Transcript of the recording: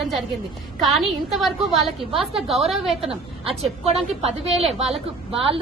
జరిగింది. కానీ ఇంతవరకు వాళ్ళకి ఇవ్వాల్సిన గౌరవ వేతనం అది చెప్పుకోవడానికి 10,000 వాళ్ళు.